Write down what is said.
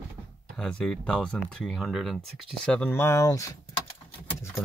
Has 8,367 miles. It's going